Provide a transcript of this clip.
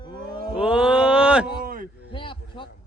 โอ้ย แทบช็อก